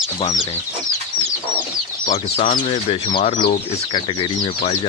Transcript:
बांध रहे हैं। पाकिस्तान में बेशुमार लोग इस कैटेगरी में पाए।